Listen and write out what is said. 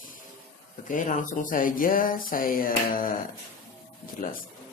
Oke, langsung saja saya jelas.